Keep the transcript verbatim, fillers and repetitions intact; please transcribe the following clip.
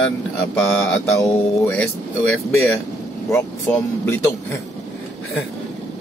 Apa atau W S, W F B ya, Work from Belitung.